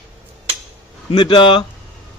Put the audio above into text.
എന്നിട്ടോ?